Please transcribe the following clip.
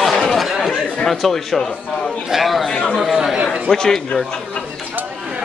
Until he shows up. What you eating, George?